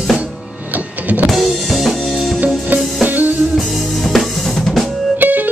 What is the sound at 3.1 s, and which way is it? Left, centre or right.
Music, right.